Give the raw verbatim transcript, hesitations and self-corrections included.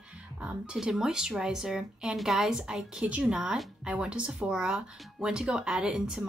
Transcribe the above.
Um, tinted moisturizer. And guys, I kid you not, I went to Sephora, went to go add it into my